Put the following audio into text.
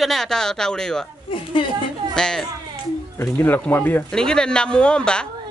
Naye ataolewa. Lingine la kumwambia? Lingine ninamuomba.